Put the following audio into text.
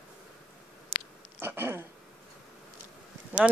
No.